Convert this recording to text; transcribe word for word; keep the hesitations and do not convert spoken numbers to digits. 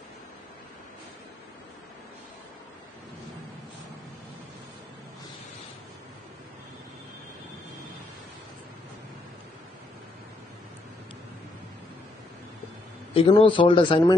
IGNOU sold assignment.